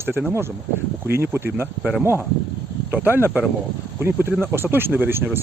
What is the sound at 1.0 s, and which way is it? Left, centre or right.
Speech, right.